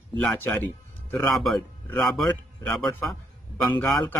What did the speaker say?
लाचारी। तो रॉबर्ट फा बंगाल का।